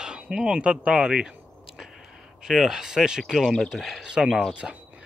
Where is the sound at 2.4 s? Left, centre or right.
Centre.